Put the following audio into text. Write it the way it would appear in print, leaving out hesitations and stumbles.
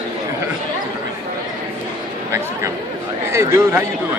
Thanks for coming. Hey, dude, how you doing?